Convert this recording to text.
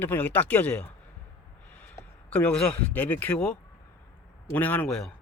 핸드폰 여기 딱 끼워져요. 그럼 여기서 내비 켜고 운행하는 거예요.